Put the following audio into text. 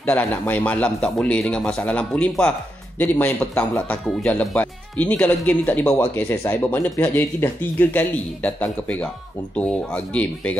Dah lah nak main malam tak boleh dengan masalah lampu limpah. Jadi main petang pula takut hujan lebat. Ini kalau game ni tak dibawa ke SSI, bermakna pihak JDT dah 3 kali datang ke Perak untuk game Perak.